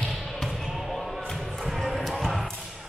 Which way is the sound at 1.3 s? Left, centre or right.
Centre.